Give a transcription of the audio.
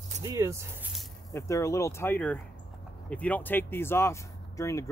These, if they're a little tighter, if you don't take these off during the